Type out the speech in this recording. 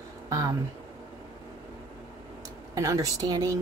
An understanding.